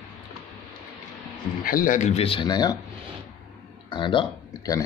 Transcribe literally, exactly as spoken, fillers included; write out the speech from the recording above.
نحل هاد ال vis هنايا، هذا كان.